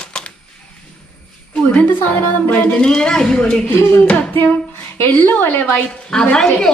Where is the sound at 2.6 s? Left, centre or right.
Centre.